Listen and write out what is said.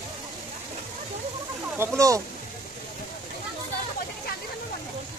ପପଲୁ।